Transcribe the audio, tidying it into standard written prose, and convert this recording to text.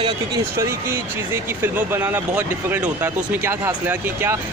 क्योंकि हिस्ट्री की चीज़ें की फिल्मों बनाना बहुत डिफिकल्ट होता है, तो उसमें क्या खास लगा कि क्या?